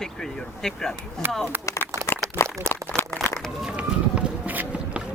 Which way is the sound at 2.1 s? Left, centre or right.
Left.